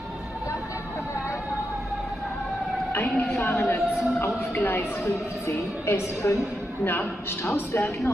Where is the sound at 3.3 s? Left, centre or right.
Left.